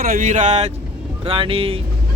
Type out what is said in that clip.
Raviraj, Rani.